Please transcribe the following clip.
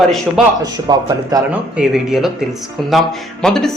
వారి శుభ అశుభ ఫలితాలను ఈ వీడియోలో తెలుసుకుందాం. మొదటి